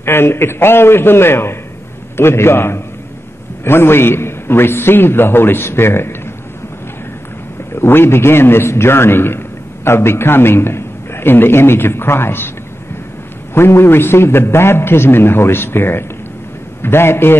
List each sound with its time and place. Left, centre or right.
0.0 s a man's voice: left
7.7 s a man's voice: left
13.6 s a man's voice: left